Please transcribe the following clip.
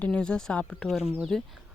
கண்டினியூஸாக சாப்பிட்டு வரும்போது.